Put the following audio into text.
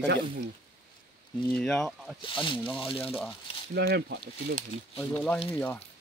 Ni ya, anu lang a liang do a. Lai hem pha ta kilo ni. Ai yo lai hi ya.